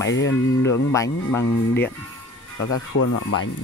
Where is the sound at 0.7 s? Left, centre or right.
Centre.